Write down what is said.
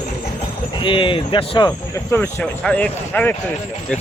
এই 150, 4100, 4150।